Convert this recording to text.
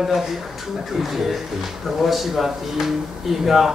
သည် အထူးသိခြင်းသဘောရှိပါသည်။ ဤကား။